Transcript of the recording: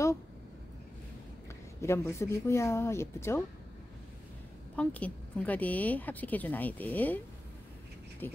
이런 모습이고요. 예쁘죠? 펑킨 분갈이 합식해준 아이들. 그리고